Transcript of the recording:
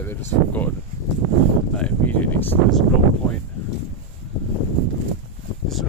They're just forgotten, like, immediately. So there's no point. There's